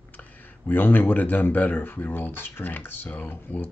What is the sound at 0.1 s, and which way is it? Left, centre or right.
Speech, left.